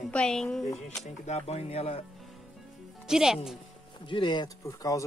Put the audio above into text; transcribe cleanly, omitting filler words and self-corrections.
Bem. E a gente tem que dar banho nela direto. Assim, direto, por causa